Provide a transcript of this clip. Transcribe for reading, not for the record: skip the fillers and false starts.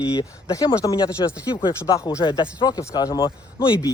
І дахи можна міняти через страхівку, якщо даху вже 10 років, скажімо, ну і більше.